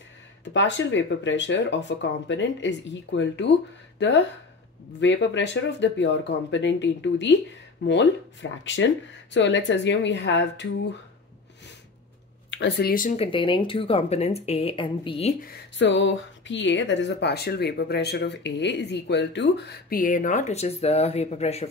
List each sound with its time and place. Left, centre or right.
0.5 s a woman's voice: left
5.0 s a woman's voice: left
12.4 s speech: left
15.4 s a woman's voice: left